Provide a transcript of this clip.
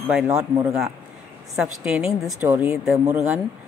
by Lord Muruga. Sustaining this story, the Murugan